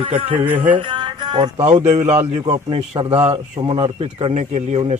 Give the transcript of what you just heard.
इकट्ठे हुए हैं और ताऊ देवीलाल जी को अपनी श्रद्धा सुमन अर्पित करने के लिए, उन्हें।